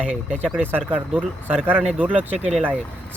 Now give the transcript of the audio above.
आहे, त्याच्याकडे सरकारने दुर्लक्ष केलेलं आहे.